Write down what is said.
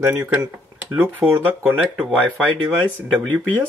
Then you can look for the connect Wi-Fi device WPS.